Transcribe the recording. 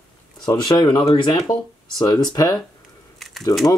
So I'll just show you another example. So this pair, do it normally.